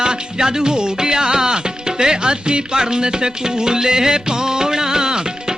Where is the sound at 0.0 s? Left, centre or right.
Right.